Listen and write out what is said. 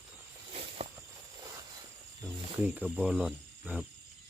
ตรงนี้ก็บ่อร่อนนะครับ